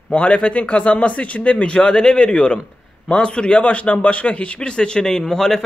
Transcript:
Muhalefetin kazanması için de mücadele veriyorum. Mansur Yavaş'tan başka hiçbir seçeneğin muhalefet